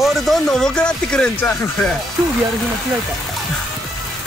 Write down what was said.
ボールどんどん重くなってくるんちゃうこれ。競技やる日間違えた。